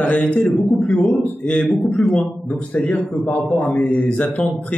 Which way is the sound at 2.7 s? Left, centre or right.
Left.